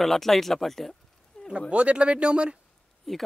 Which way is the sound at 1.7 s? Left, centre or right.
Right.